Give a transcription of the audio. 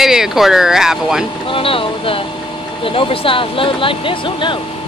Maybe a quarter or half of one. I don't know. With an oversized load like this, who knows?